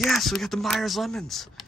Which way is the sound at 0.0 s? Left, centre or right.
Centre.